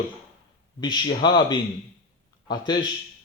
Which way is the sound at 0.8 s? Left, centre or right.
Centre.